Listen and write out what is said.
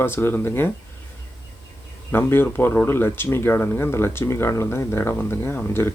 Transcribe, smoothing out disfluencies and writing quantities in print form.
இருந்துங்க நம்பியூர் போகிற ரோடு லட்சுமி கார்டனுங்க. இந்த லட்சுமி கார்டனில் தான் இந்த இடம் வந்துங்க அமைஞ்சிருக்கு.